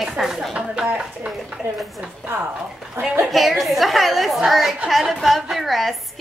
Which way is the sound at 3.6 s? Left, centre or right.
Centre.